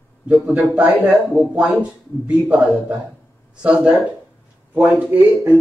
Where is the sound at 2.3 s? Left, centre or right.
Centre.